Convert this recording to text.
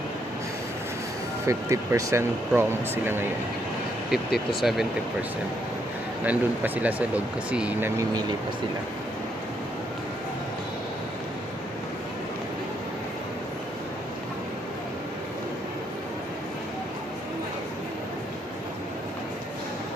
50% promo sila ngayon. 50 to 70%. Nandun pa sila sa loob kasi namimili pa sila.